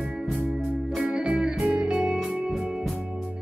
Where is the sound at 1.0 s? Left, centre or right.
Centre.